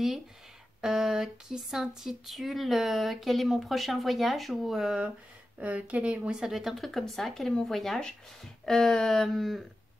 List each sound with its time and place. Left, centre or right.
0.7 s speech: centre
5.6 s speech: right
6.4 s speech: centre